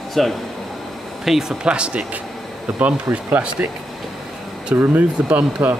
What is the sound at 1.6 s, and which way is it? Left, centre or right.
Speech, right.